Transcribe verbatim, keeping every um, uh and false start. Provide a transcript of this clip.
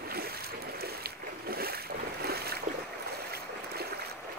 (no speech)